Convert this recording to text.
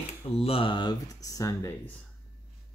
Loved Sundays.